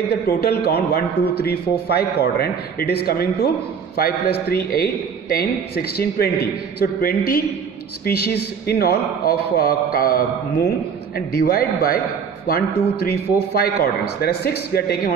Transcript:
The total count 1, 2, 3, 4, 5 quadrant, it is coming to 5 plus 3, 8, 10, 16, 20. So 20 species in all of moong, and divide by 1, 2, 3, 4, 5 quadrants. There are 6, we are taking.